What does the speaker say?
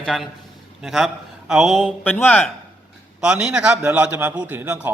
กันนะครับ เอาเป็นว่า ตอนนี้นะครับ เดี๋ยวเราจะมาพูดถึงเรื่องของ